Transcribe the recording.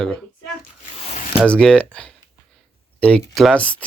আজকে এই ক্লাস।